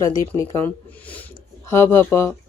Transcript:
Pradeep Nikam, ह.भ.प.